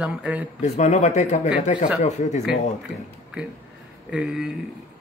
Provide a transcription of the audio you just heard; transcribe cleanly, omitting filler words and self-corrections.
בזמנו בבתי קפה הופיעו תזמורות. כן, כן.